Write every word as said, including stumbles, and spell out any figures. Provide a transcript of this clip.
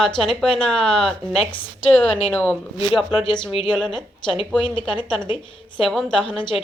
చనిపోయిన నెక్స్ట్ నేను video upload చేసిన వీడియోలోనే చనిపోయింది, కానీ తనది శవం దహనం చేయడం.